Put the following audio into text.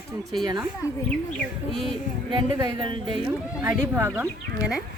ചെയ്യണം. ഈ രണ്ട് കൈകളുടെയും അടിഭാഗം ഇങ്ങനെ.